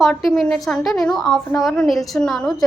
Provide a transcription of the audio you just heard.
40 minutes అంటే నేను half an hour నిల్చున్నాను.